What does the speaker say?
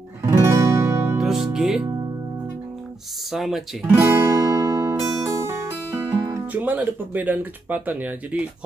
Terus G sama C. Cuman ada perbedaan kecepatan ya. Jadi